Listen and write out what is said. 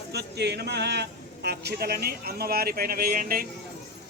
సరస్వత్యై నమః. అక్షితలని అమ్మవారి పైన వేయండి.